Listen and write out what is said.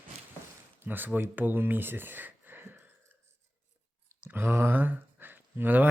На свій полумісяць. Ага. Ну давай.